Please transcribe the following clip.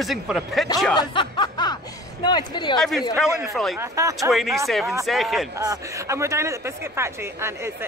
Posing for a picture. No, it's video. I've been pelting for like 27 seconds. And we're down at the Biscuit Factory, and it's the